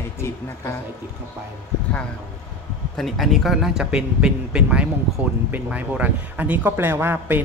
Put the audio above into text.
จิตนะคะ กระแสจิตเข้าไป ค่ะ ทีนี้อันนี้ก็น่าจะเป็นไม้มงคล เป็นไม้โบราณ อันนี้ก็แปลว่าเป็น